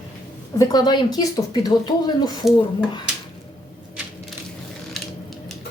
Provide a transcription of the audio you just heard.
Викладаємо тісто в підготовлену форму.